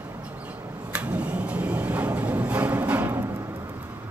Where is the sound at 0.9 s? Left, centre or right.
Centre.